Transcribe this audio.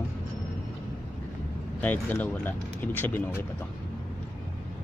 Kahit galaw wala. Ibig sabihin okay pa to.